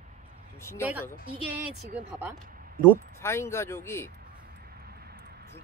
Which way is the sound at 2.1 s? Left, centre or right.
Centre.